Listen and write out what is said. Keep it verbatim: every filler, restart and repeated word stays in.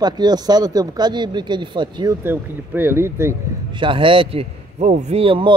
Pra criançada tem um bocado de brinquedo infantil, tem o Kid Play ali, tem charrete, vonvinha,